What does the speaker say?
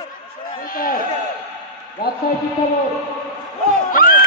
রাজশাহী শিক্ষা বোর্ড।